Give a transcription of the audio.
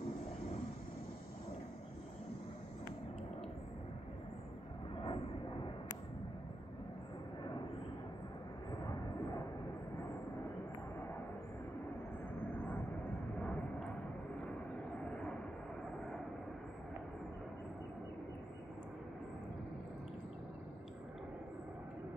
(no speech)